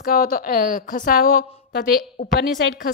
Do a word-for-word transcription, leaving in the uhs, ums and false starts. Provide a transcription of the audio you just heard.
તો ખસાવો તો તે ઉપરની સાઈડ.